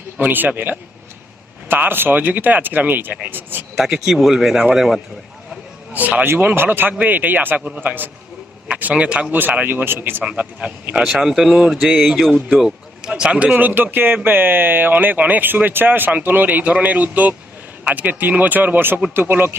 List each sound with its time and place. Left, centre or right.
0.2 s speech: right
3.8 s speech: centre
5.9 s a man's voice: centre
11.0 s speech: centre; by 19.5 s right